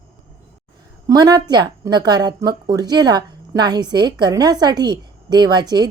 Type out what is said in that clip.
मनातल्या नकारात्मक ऊर्जेला नाहीसे करण्यासाठी देवाचे.